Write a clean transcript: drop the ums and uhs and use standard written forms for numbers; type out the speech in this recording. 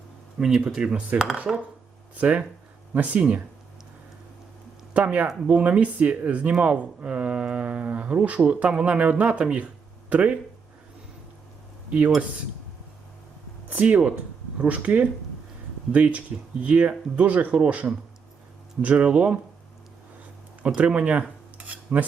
Мені потрібно з цих грушок це насіння. Там я був на місці, знімав грушу, там вона не одна, там їх три. І ось ці от грушки, дички, є дуже хорошим джерелом отримання.